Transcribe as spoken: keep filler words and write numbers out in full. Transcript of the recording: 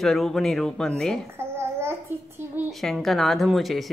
స్వరూపుని రూపొంది శంఖనాదము చేసి.